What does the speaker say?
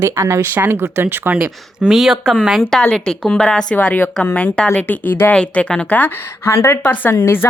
అన్న విషయాన్ని గుర్తుంచుకోండి. మీ యొక్క మెంటాలిటీ, కుంభరాశి వారి యొక్క మెంటాలిటీ ఇదే అయితే కనుక 100% నిజం.